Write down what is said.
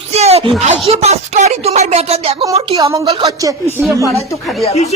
আইসে পাস করি তোমার বেটা, দেখো মোর কি অমঙ্গল করছে। বিয়ে পড়ায় তো খাবি।